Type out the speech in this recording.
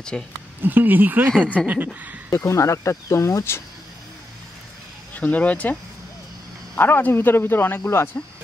Leak হয়ে গেছে। দেখুন আর একটা তরমুজ সুন্দর হয়েছে, আরও আছে ভিতরে ভিতরে অনেকগুলো আছে।